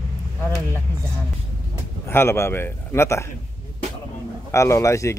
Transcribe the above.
Halo laki jahan. Halo ba be, Nata. Halo, laisi.